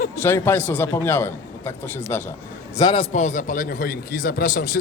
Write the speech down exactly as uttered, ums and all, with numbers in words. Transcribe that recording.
Szanowni Państwo, zapomniałem, bo tak to się zdarza. Zaraz po zapaleniu choinki zapraszam wszystkich.